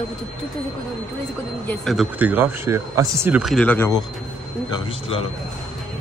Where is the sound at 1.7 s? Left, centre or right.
Centre.